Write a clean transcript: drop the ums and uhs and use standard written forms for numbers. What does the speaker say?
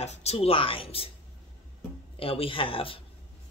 Two limes. And we have